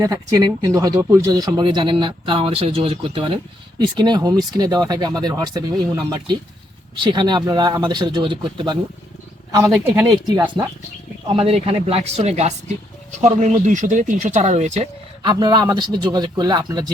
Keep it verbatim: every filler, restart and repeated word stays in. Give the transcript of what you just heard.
চেনেন কিন্তু হয়তো পরিচর্যা সম্পর্কে জানেন না, তারা আমাদের সাথে যোগাযোগ করতে পারেন। স্ক্রিনে হোম স্ক্রিনে দেওয়া থাকে আমাদের হোয়াটসঅ্যাপ এবং ইমো নাম্বারটি, সেখানে আপনারা আমাদের সাথে যোগাযোগ করতে পারেন। আমাদের এখানে একটি গাছ না, আমাদের এখানে ব্ল্যাকস্টোনের গাছটি সর্বনিম্ন দুইশো থেকে তিনশো চারা রয়েছে। আপনারা আমাদের সাথে যোগাযোগ করলে আপনারা যে